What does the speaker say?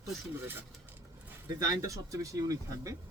এত সুন্দর এটা, ডিজাইনটা সবচেয়ে বেশি ইউনিক থাকবে।